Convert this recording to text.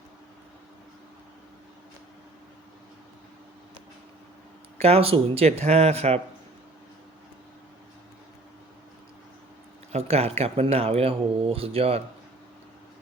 9075ครับ อากาศกลับมาหนาวอีกแล้วโหสุดยอด